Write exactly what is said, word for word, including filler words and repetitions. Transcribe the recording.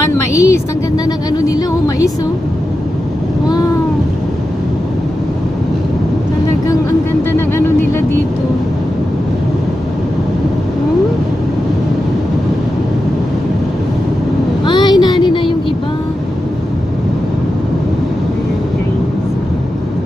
Mais. Ang ganda ng ano nila, oh, mais, oh. Wow. Talagang ang ganda ng ano nila dito. Oh. Oh. Ay, inani na yung iba. Ayan, guys.